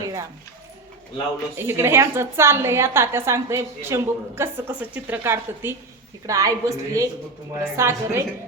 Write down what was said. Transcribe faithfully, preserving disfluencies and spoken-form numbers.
राम. लावलं. इकडे ह्यांचं चाललंय आता. त्या सांगतोय शंभू कसं कसं चित्र काढतं ती. इकडं आई बसली, इकडं सागर आहे.